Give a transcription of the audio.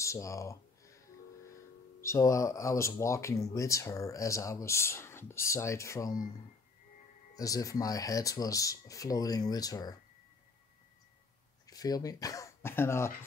So I was walking with her as I was side from, as if my head was floating with her. You feel me? And